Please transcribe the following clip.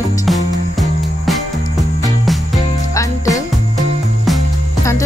Until